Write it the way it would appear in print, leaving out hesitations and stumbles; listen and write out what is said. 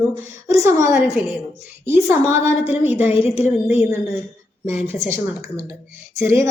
ഒരു സമാധാനം ഫീൽ ചെയ്യുന്നു. ഈ സമാധാനത്തിലും ഈ ധൈര്യത്തിലും എന്ത് ചെയ്യുന്നുണ്ട്? മാനിഫെസ്റ്റേഷൻ നടക്കുന്നുണ്ട്. ചെറിയ.